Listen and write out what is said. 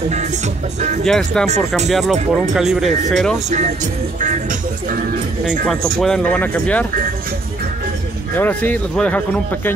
Ya están por cambiarlo por un calibre 0. En cuanto puedan lo van a cambiar. Y ahora sí, los voy a dejar con un pequeño